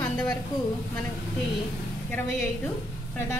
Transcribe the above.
100 వరకు మనకి 25 ప్రధాన.